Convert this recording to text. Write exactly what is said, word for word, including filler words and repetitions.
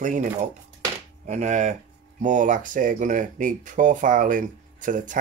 Cleaning up, and uh, more, like I say, gonna need profiling to the tank.